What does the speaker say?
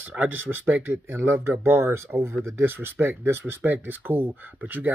I just respected and loved her bars over the disrespect. Disrespect is cool, but you got